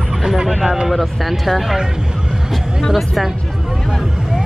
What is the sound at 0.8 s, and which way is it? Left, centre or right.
Speech, centre.